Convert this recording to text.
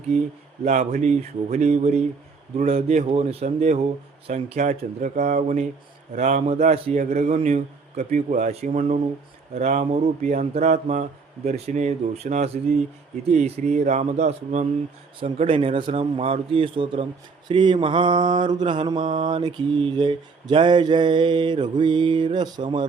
की लाभली शोभली बरी. दृढ देहो संदेहो संख्या चंद्रका गुणे. रामदासी अग्रगण्य कपिकुळाशी मंडणू. रामरूपी अंतरात्मा दर्शने दोषनासदी. इति श्री रामदास संकट निरसनम मारुती स्तोत्रम. श्री महारुद्र हनुमान की जय. जय जय रघुवीर समर्थ.